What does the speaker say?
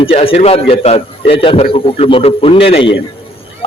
आशीर्वाद घेतात, याच्यासारखं कुठलं मोठं पुण्य नाही आहे.